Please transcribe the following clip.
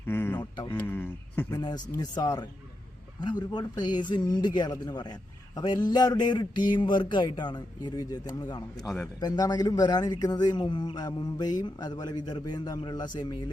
Not out, പിന്നെ നിസാർ, അങ്ങനെ ഒരുപാട് പ്ലേയേഴ്സ് ഉണ്ട് കേരളത്തിന് പറയാൻ. അപ്പൊ എല്ലാവരുടെയും ഒരു ടീം വർക്ക് ആയിട്ടാണ് ഈ ഒരു വിജയത്തെ നമ്മൾ കാണുന്നത്. അപ്പൊ എന്താണെങ്കിലും വരാനിരിക്കുന്നത് മുംബൈയും അതുപോലെ വിദർഭയും തമ്മിലുള്ള സെമിയിൽ.